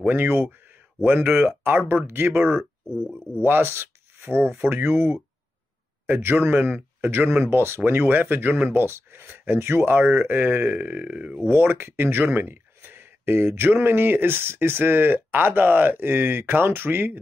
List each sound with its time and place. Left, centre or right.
0.1 s speech: right
2.0 s speech: right
2.9 s speech: centre
3.6 s writing: right
4.5 s speech: right
6.0 s speech: right
8.6 s speech: right